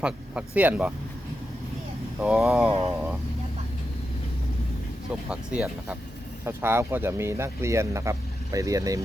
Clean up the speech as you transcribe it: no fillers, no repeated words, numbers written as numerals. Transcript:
ผักเสี้ยนบ่ อ๋อ ส้มผักเสี้ยนนะครับ เช้าๆก็จะมีนักเรียนนะครับ ไปเรียนใน